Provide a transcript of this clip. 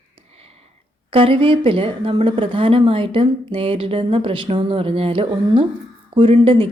കറിവേപ്പില നമ്മൾ പ്രധാനമായിട്ടും നേരിടുന്ന പ്രശ്നമെന്ന് പറഞ്ഞാൽ ഒന്ന് കുരുണ്ട്.